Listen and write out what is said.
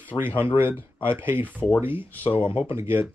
300. I paid 40, so I'm hoping to get